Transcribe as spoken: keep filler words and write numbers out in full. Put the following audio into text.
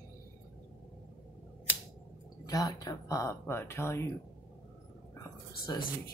Doctor Papa tell you says he.